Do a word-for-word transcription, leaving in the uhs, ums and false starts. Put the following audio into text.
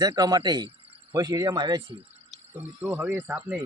કરવા માટે ફોરેસ્ટ એરિયામાં આવ્યા છીએ. તો મિત્રો, હવે સાપને.